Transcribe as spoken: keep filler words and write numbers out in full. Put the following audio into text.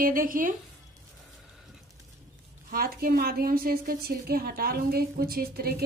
ये देखिए, हाथ के माध्यम से इसके छिलके हटा लूंगी कुछ इस तरह के।